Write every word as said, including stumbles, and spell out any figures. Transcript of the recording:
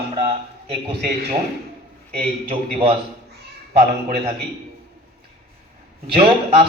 আমরা একুশে জুন এই যোগ দিবস পালন করে থাকি। যোগ।